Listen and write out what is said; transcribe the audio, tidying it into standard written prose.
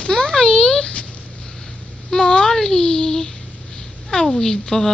Molly. Molly. A wee.